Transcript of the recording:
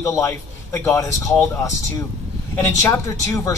The life that God has called us to. And in chapter 2, verse